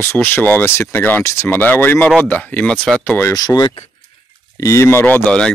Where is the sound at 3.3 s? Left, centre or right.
Left.